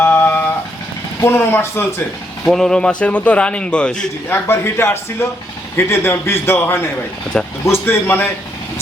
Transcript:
15 মাস চলছে। 15 মাসের মতো রানিং বয়স। জি জি, একবার হিটে আসছিল, হিটে বীজ দেওয়া হয় নাই ভাই। আচ্ছা। বুঝতে মানে।